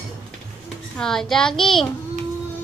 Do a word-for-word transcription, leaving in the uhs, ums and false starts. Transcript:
Ah, jogging.